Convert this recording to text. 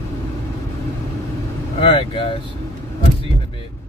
All right, guys. I'll see you in a bit.